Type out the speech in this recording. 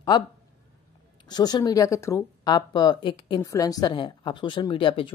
अब social media के through आप एक इन्फ्लुएंसर हैं, आप सोशल मीडिया पे।